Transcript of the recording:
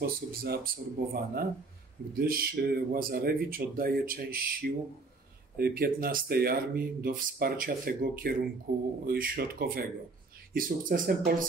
Sposób zaabsorbowana, gdyż Łazarewicz oddaje część sił 15. Armii do wsparcia tego kierunku środkowego. I sukcesem